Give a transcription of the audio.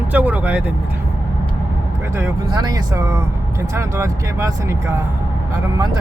쪽으로 가야 됩니다. 그래도 요 분산행에서 괜찮은 도라지 깨봤으니까 나름 만족.